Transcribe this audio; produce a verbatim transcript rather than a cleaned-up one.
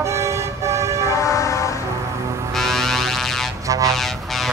(no speech)